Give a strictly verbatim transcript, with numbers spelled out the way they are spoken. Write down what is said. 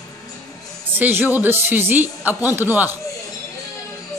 Séjour de Suzy à Pointe-Noire.